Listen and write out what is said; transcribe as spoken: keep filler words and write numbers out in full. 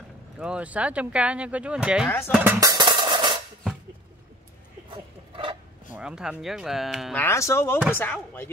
Rồi sáu trăm k nha cô chú anh chị. Mã số. Một âm thanh rất là. Mã số bốn mươi sáu.